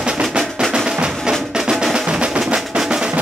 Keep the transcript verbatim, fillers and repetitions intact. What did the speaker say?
(no speech)